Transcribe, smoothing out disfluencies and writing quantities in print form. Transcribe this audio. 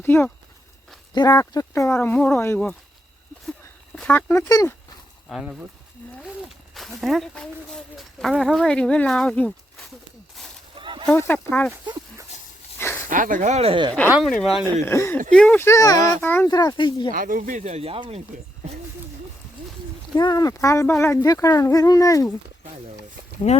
થયો જરાક ટ્રેક્ટર વાળો મોડો આવ્યો. થાક નથી ને? આને પૂછ. હે, હવે હવારી વહેલા આવ્યું તો ફાલ. આ તો ઘર હે, આમણી માંડવી છે. એવું છે, આ તો આંધ્રા થઈ ગયા. આ તો ઊભી છે હજી, આમણી છે. ક્યાં આમ ફાલ બાલ આજ દેખાડવાનું વેરું ના આવ્યું. ચાલ હવે.